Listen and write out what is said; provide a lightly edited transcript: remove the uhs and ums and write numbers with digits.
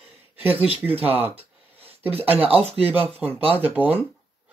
Vierter Spieltag. Gibt es eine Aufkleber von Paderborn.